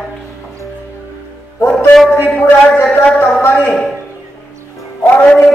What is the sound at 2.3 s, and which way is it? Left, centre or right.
Speech, left.